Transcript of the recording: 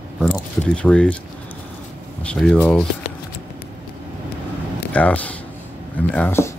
Renault 53s. I'll show you those. S and S.